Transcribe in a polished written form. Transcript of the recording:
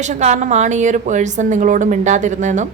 കാരണമാണ് ഈ ഒരു പേഴ്സൺ നിങ്ങളോട് മിണ്ടാതിരുന്നതെന്നും.